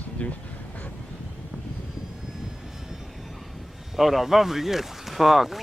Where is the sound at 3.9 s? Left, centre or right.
Centre.